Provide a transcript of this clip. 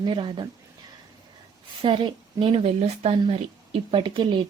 రాధ. సరే, నేను వెళ్ళొస్తాను మరి, ఇప్పటికే లేట్.